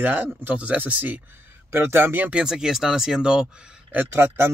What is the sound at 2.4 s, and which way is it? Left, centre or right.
Speech, centre.